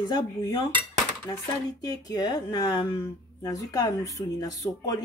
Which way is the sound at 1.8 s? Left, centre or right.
Centre.